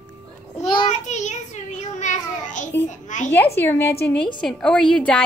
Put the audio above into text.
You have to use your imagination, right? Yes, your imagination. Oh, are you